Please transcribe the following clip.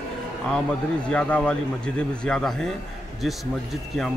आमदनी ज़्यादा वाली मस्जिदें भी ज़्यादा हैं। जिस मस्जिद की।